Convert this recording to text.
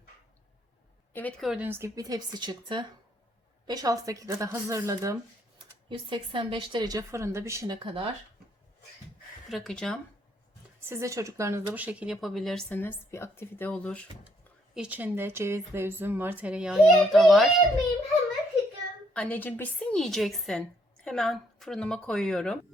Evet, gördüğünüz gibi bir tepsi çıktı. 5-6 dakikada hazırladım. 185 derece fırında pişene kadar bırakacağım. Siz de çocuklarınızla bu şekil yapabilirsiniz. Bir aktivite olur. İçinde cevizle üzüm var, tereyağı, yumurta var. Anneciğim pişsin yiyeceksin. Hemen fırınıma koyuyorum.